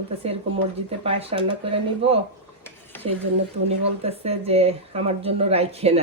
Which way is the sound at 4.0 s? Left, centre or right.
Centre.